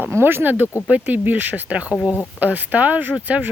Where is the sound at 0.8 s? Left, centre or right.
Right.